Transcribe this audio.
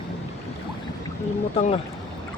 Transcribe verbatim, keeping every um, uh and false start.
Lumutang na.